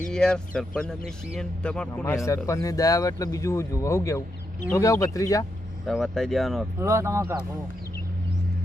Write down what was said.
યાર, સરપંચ અમે છીએ ને તમારે કોણ અમારા હેરાન સરપંચની દયા આવે એટલે બીજું હું જોવું, હું કેવું, શું કેવું ભત્રીજા? કરે? બતાવી દેવાનો. લો તમારો કાકો.